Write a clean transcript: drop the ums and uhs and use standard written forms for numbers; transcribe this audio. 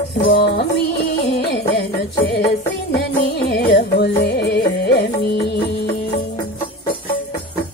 స్వామి నేను చేసిన నేరములేమి?